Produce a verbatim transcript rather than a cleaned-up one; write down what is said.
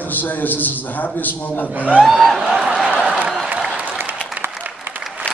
To say is this is the happiest moment of my life.